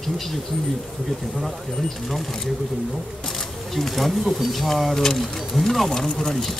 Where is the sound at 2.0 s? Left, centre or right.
Centre.